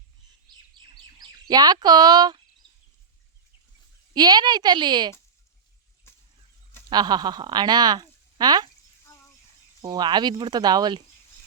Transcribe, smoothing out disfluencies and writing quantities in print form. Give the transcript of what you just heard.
ಯಾಕೋ ಏನಾಯ್ತಲ್ಲಿ? ಆಹಾ ಅಣ್ಣ, ಹಾಂ, ಓ ಆವಿದ್ಬಿಡ್ತದ ಆವಲ್ಲಿ.